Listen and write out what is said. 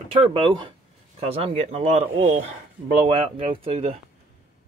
Turbo, because I'm getting a lot of oil blowout go through the